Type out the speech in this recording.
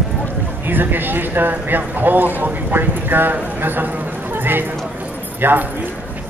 Diese Geschichte wird groß und die Politiker müssen sehen, ja.